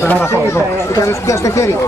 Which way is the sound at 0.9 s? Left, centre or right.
Left.